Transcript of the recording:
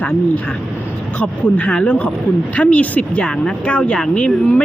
ามีค่ะ ขอบคุณหาเรื่องขอบคุณ ถ้ามี10อย่างนะ9อย่างนี่ไม่